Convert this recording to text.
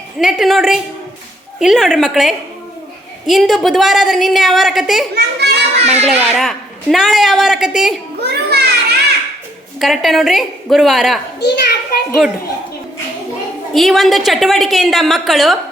Net ನೋಡ್ರಿ, ಇಲ್ಲಿ ನೋಡ್ರಿ ಮಕ್ಕಳೇ, ಇಂದು ಬುಧವಾರ ಆದ್ರೆ ನಿನ್ನೆ ಯಾವ ವಾರ ಆಕತಿ? ಮಂಗಳವಾರ. ನಾಳೆ ಯಾವ ವಾರ ಆಕತಿ? ಕರೆಕ್ಟಾ ನೋಡ್ರಿ, ಗುರುವಾರ. ಗುಡ್. ಈ ಒಂದು ಚಟುವಟಿಕೆಯಿಂದ ಮಕ್ಕಳು.